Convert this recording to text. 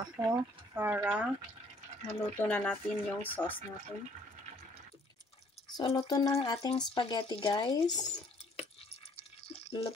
Ako para maluto na natin yung sauce natin. So, luto na ang ating spaghetti, guys.